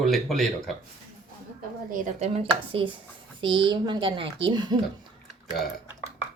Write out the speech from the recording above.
บ่เละบ่เละดอกครับ มันก็บ่เละดอกแต่มันก็สีมันก็น่ากิน ครับก็